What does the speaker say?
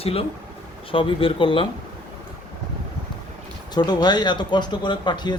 ছিল সবই বের করলাম। ছোট ভাই এত কষ্ট করে পাঠিয়ে।